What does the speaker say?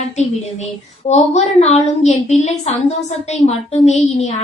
விடுவேன். ஒவ்வொரு நாளும் என் பிள்ளை சந்தோஷத்தை மட்டுமே இனி.